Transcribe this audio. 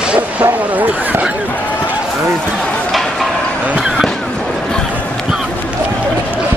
صور اهي. اهي.